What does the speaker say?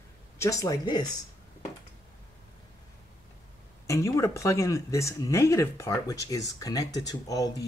Just like this, and you were to plug in this negative part, which is connected to all